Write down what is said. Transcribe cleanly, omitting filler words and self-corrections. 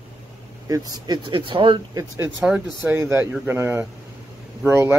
It's hard to say that you're gonna grow less.